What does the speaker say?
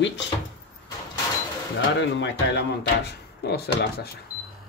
Dar nu mai tai la montaj, o să las așa.